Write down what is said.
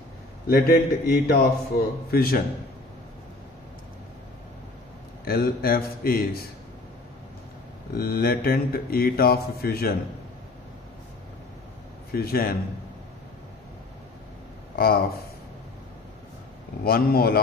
Latent heat of fusion, LF is latent heat of fusion of 1 mole.